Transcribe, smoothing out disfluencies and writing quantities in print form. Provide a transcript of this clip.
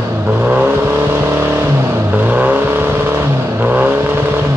(no speech)